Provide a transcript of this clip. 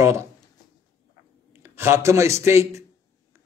Khaatumo State.